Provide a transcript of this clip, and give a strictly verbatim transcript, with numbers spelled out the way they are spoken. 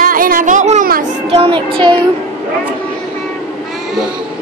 And I got one on my stomach too.